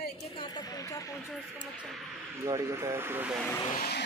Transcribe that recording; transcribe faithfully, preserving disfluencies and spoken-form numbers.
देखिए कहाँ तक पहुँचा पहुँचा उसको मत। गाड़ी का टायर पूरा डैमेज है।